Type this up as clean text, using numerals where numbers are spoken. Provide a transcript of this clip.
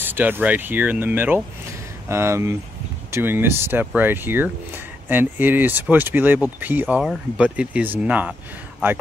Stud right here in the middle, doing this step right here, and it is supposed to be labeled PR, but it is not. I